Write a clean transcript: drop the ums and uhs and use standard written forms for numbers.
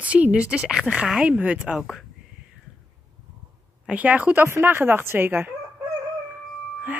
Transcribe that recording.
Zien. Dus het is echt een geheimhut ook. Had jij goed over nagedacht zeker?